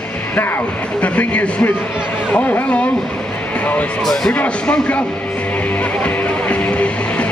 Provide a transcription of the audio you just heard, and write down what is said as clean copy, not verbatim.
Now, the thing is with... Oh, hello. We got a smoker.